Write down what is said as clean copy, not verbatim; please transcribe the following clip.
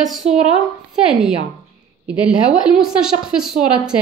الصورة الثانية. إذا الهواء المستنشق في الصورة.